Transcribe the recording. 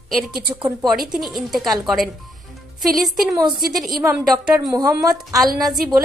এর কিছুক্ষণ পরই তিনি ইন্তেকাল করেন। ফিলিস্তিন মসজিদের ইমাম ডক্টর মুহাম্মদ আল নাজি।